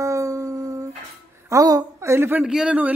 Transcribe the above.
ఆగో ఎలిఫెంట్ గీయలే నువ్వు.